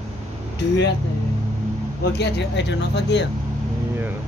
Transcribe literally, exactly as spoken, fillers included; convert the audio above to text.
Duet ya. Oke, ada ada Nova ki ya. Iya.